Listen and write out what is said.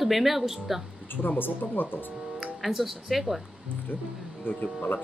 매매하고 싶다. 초를 한번 썼던 것 같다 어서. 안 썼어. 새 거야. 그래? 이거 이렇게 말라.